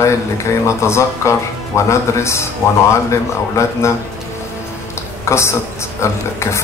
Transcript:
لكي نتذكر وندرس ونعلم أولادنا قصة الكفاح.